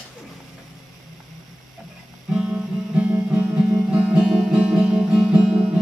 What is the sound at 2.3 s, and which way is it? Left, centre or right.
Music, centre.